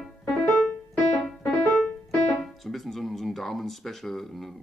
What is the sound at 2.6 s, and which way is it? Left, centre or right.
Speech, centre.